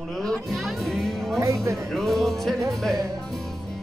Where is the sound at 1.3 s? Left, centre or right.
Right.